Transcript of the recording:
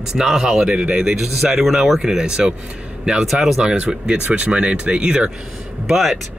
It's not a holiday today. They just decided we're not working today. So now the title's not going to get switched to my name today either. But